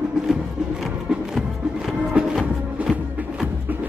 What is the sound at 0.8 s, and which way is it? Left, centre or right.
Music, centre.